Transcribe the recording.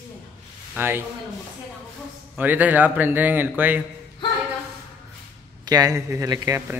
Ay. Ahorita se le va a prender en el cuello. ¿Qué hace si se le queda prender?